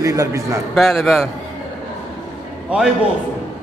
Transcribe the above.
Eləyirlər bizlə. Bəli, bəli. Ayıb olsun.